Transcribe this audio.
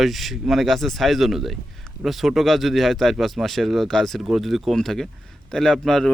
মানে গাছের সাইজ অনুযায়ী। আপনার ছোটো গাছ যদি হয় 4-5 মাসের গাছের গ্রোথ যদি কম থাকে তাহলে আপনার